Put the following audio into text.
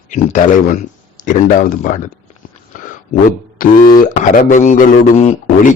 என் தலைவன். இரண்டாவது பாடல். ஒத்து அரபங்களொடும் ஒளி.